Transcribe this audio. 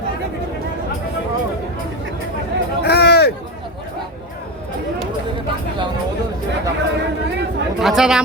আচ্ছা।